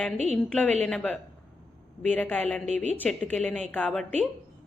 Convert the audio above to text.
అండి. ఇంట్లో వెళ్ళిన బీరకాయలండి ఇవి, చెట్టుకు వెళ్ళినాయి కాబట్టి.